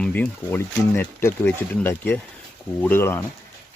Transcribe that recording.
കമ്പിയും quality നെറ്റൊക്കെ വെച്ചിട്ടുണ്ടാക്കിയ കൂടുകളാണ്.